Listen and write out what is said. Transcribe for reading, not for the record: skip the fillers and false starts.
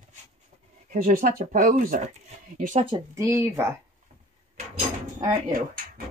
Because you're such a poser. You're such a diva. Aren't you?